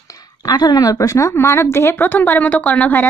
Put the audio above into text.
18 নম্বর প্রশ্ন, মানবদেহে প্রথমবারের মতো করোনা ভাইরাস।